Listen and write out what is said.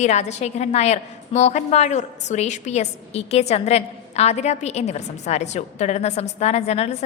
Rajasekharan Nair, Mohan Vazhoor, Suresh PS, EK Chandran, Athira P എന്നിവർ സംസാരിച്ചു. തുടർന്ന് സംസ്ഥാന ജനറൽ